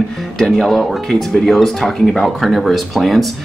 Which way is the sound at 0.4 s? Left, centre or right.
Centre.